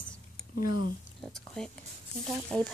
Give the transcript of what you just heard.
No. That's quick. Okay.